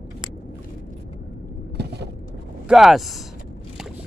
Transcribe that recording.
Gas.